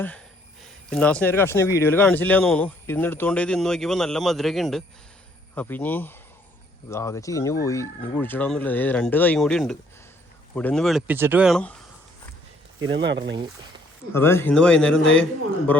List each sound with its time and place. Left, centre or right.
0.6 s speech: centre
12.8 s speech: right
13.3 s speech: centre
14.1 s speech: centre